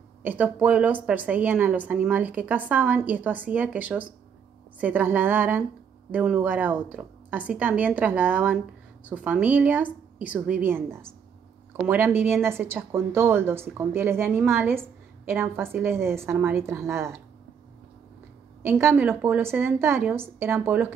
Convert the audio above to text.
Estos pueblos perseguían a los animales que cazaban y esto hacía que ellos se trasladaran de un lugar a otro. Así también trasladaban sus familias y sus viviendas. Como eran viviendas hechas con toldos y con pieles de animales, eran fáciles de desarmar y trasladar. En cambio, los pueblos sedentarios eran pueblos que